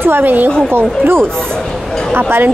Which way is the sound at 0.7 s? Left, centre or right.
Right.